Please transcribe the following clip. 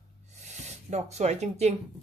ดอกสวยจริงๆ